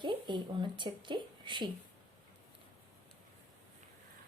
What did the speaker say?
এই অনুচ্ছেদটি শিখব।